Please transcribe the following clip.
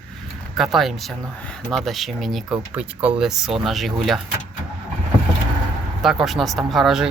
Катаємося, ну, надо ще мені купити колесо на Жигуля. Також у нас там гаражі.